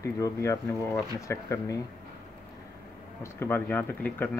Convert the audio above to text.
जो भी आपने वो आपने सेलेक्ट करनी है। उसके बाद यहाँ पे क्लिक करना।